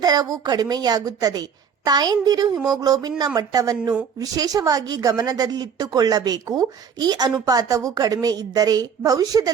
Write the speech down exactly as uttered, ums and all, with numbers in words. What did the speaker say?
ದರವು ಕಡಿಮೆಯಾಗುತ್ತದೆ. ತಾಯಂದಿರು ಹಿಮೋಗ್ಲೋಬಿನ್ನ ಮಟ್ಟವನ್ನು ವಿಶೇಷವಾಗಿ ಗಮನದಲ್ಲಿಟ್ಟುಕೊಳ್ಳಬೇಕು. ಈ ಅನುಪಾತವು ಕಡಿಮೆ ಇದ್ದರೆ ಭವಿಷ್ಯದಲ್ಲಿ.